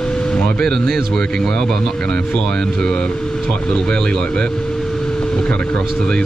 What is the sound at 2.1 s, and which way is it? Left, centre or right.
Speech, left.